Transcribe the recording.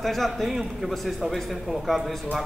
Até já tenham, porque vocês talvez tenham colocado isso lá.